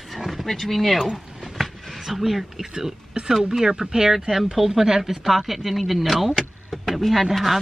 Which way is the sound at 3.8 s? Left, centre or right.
Right.